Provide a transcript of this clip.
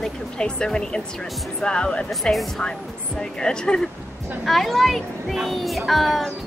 They could play so many instruments as well at the same time. It was so good. I like the